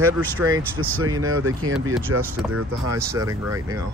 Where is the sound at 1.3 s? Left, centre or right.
Right.